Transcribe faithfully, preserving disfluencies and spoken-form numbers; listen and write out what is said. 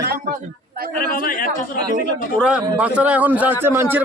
ওরা বাচ্চারা এখন যাচ্ছে মানুষের।